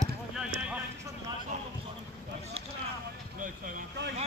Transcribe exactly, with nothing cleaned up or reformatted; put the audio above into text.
Yeah, yeah, yeah.